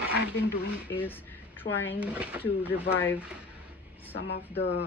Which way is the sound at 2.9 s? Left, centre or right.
Centre.